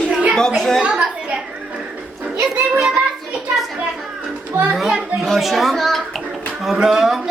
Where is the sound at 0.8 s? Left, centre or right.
Right.